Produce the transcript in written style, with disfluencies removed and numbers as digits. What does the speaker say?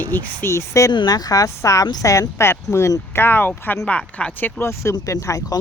อีก 4 เส้นนะคะ 389,000 บาทค่ะ เช็ครั่วซึมเปลี่ยนถ่ายของ